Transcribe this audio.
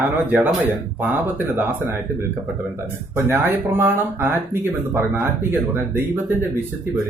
ഞാനോ ജഡമയൻ, പാപത്തിന് ദാസനായിട്ട് വിൽക്കപ്പെട്ടവൻ തന്നെ. അപ്പൊ ന്യായപ്രമാണം ആത്മീകമെന്ന് പറയുന്ന, ആത്മീകം എന്ന് പറഞ്ഞാൽ ദൈവത്തിന്റെ വിശുദ്ധി.